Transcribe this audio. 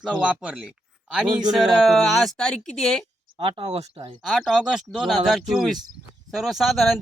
ला वापरले. आणि 2 जुलै वापरले. सर, आज तारीख किती आहे? 8 ऑगस्ट आहे. 8 ऑगस्ट 2024. सर्वसाधारण.